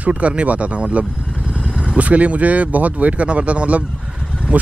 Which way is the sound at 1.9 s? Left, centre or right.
Right.